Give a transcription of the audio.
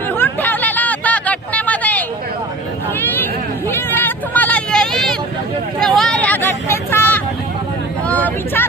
लिहून ठेवलेलं होतं घटनेमध्ये की ही वेळ तुम्हाला येईल तेव्हा या घटनेचा विचार.